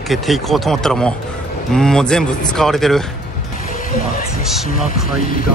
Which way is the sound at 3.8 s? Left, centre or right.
Left.